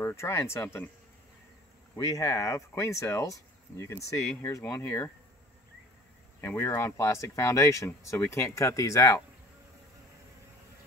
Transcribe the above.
We're trying something. We have queen cells. You can see, here's one here. And we are on plastic foundation, so we can't cut these out.